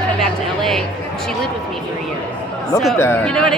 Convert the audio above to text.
Come back to LA. She lived with me for a year. Look at that. You know what I